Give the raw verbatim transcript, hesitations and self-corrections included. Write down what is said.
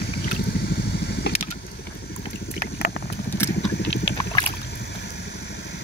(no speech)